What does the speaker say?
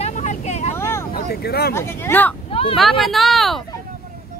Al que queramos. No, vamos, no.